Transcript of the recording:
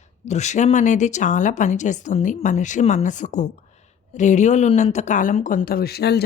దృశ్యం అనేది చాలా పనిచేస్తుంది మనిషి మనసుకు. రేడియోలు ఉన్నంతకాలం కొంత విషయాలు.